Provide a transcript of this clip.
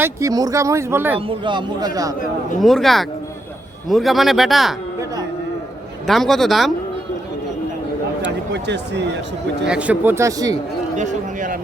কি মুরগা মহিষ বললেন? মুরগা, মুরগা জাত। মুরগা, মুরগা মানে বেটা। দাম কত দাম? 85, 185। 185। 150 ভাঙে।